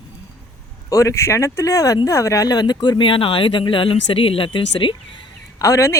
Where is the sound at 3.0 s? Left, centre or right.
Left.